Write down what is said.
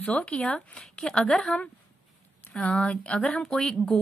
किया कि अगर हम कोई